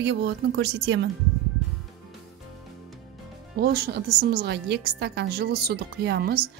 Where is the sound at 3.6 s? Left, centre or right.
Right.